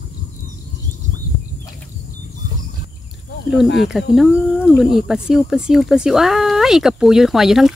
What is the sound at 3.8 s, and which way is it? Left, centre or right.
Speech, centre.